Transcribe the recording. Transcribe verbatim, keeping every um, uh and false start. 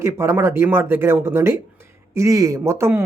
పడమట డీమార్ట్ దగ్గరే ఉంటుందండి. ఇది మొత్తం.